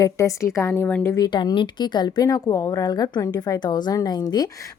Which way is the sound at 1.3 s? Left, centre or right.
Left.